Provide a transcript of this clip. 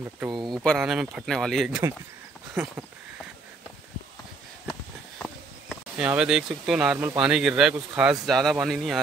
But ऊपर आने में फटने वाली है एकदम। यहाँ पे देख सकते हो नॉर्मल पानी गिर रहा है, कुछ खास ज़्यादा पानी नहीं आ।